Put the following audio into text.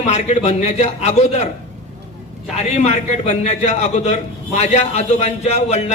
Market बनण्याच्या अगोदर, चारही मार्केट बनण्याच्या अगोदर माझ्या आजोबांच्या वडिलांनी.